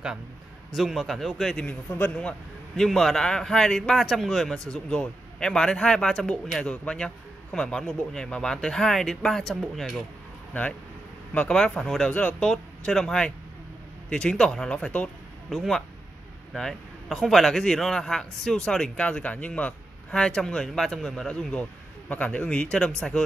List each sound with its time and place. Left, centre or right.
0.7 s speech: centre
1.7 s speech: left
2.7 s a man's voice: centre
11.5 s speech: centre
12.1 s a man's voice: centre
15.5 s a man's voice: centre